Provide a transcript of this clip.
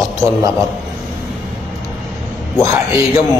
Nabad waxaa iiga.